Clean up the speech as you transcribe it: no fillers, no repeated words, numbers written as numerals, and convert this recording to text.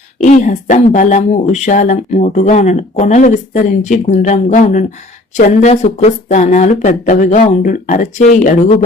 ఈ హస్తం బలము విశాలం మోటుగా ఉండును. కొనలు విస్తరించి గుండ్రంగా ఉండును. చంద్ర శుక్రస్థానాలు పెద్దవిగా ఉండును. అరచేయి అడుగు.